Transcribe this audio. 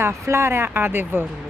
Aflarea adevărului.